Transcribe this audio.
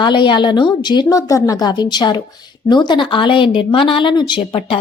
ఆలయాలను జీర్ణోద్ధరణ గావించారు. నూతన ఆలయ నిర్మాణాలను చేపట్టారు.